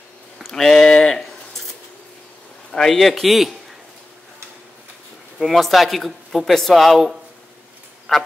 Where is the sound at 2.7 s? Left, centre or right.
Centre.